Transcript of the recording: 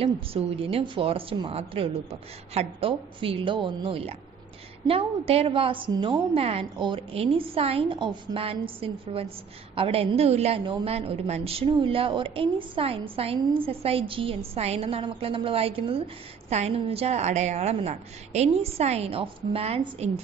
സൂര്യനും ഫോറസ്റ്റും മാത്രമേ ഉള്ളൂ ഇപ്പം. ഹട്ടോ ഫീൽഡോ ഒന്നുമില്ല. Now there was no man or any sign of man's influence. അവിടെ എന്തുമില്ല, നോ മാൻ, ഒരു മനുഷ്യനുമില്ല, or any sign, sign SIGN, sign എന്നാണ് മക്കളെ നമ്മൾ വായിക്കുന്നത്. സൈൻ എന്ന് വെച്ചാൽ അടയാളം എന്നാണ്. Any sign of man's.